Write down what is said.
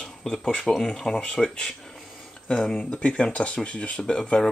With a push button on off switch. The ppm tester, which is just a bit of